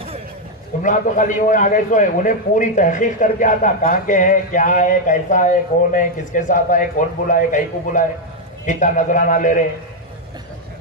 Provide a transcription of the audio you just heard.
तुमला तो खाली यूं आ गए सो है, उन्हें पूरी तहकीक करके आता कहाँ के है, क्या है, कैसा है, कौन है, किसके साथ आए, कौन बुलाए, कहीं को बुलाए, कितना नजराना ले रहे।